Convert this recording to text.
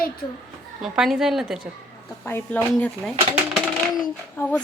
मग पाणी जाईल ना त्याच्यात. आता पाईप लावून घेतलाय. आवाज.